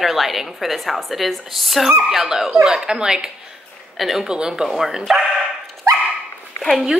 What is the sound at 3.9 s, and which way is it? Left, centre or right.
Speech, centre.